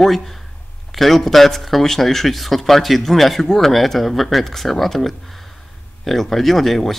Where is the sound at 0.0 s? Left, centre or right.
Centre.